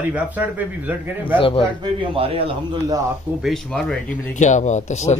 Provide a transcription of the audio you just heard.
Website पे भी visit करें, वेबसाइट पे भी हमारे अल्हम्दुलिल्लाह आपको बेशुमार वैरायटी मिलेगी। क्या बात है सर।